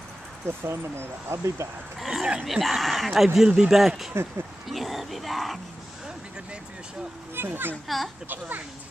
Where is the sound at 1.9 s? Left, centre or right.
Centre.